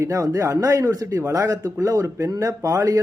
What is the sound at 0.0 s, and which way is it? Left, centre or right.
Speech, right.